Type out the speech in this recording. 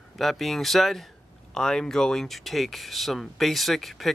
That being said, I'm going to take some basic